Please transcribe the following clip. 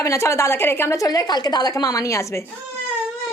না, চলো দাদাকে রেখে আমরা চলে যাই, কালকে দাদাকে মামা নিয়ে আসবে।